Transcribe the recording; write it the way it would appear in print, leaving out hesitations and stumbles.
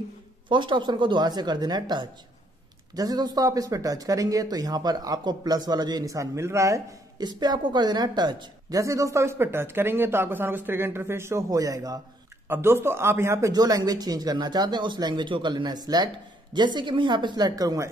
First option को दोबारा से कर देना है टच। जैसे दोस्तों आप इस पर टच करेंगे तो यहाँ पर आपको प्लस वाला जो ये निशान मिल रहा है इस पे आपको कर देना है टच। जैसे दोस्तों आप इस पर टच करेंगे तो आपके सामने इस तरह का इंटरफेस शो हो जाएगा। अब दोस्तों आप यहाँ पे जो लैंग्वेज चेंज करना चाहते हैं उस लैंग्वेज को कर लेना है सिलेक्ट। जैसे कि मैं यहाँ पे सिलेक्ट करूंगा।